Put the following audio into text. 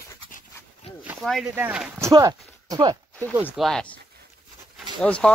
Slide it down. I think it was glass. It was hard.